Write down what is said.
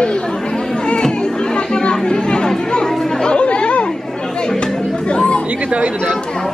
Holy cow! You can tell he's a dad.